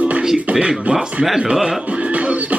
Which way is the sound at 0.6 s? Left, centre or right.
Right.